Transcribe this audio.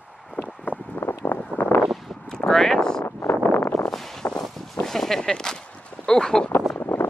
Grass? Oh.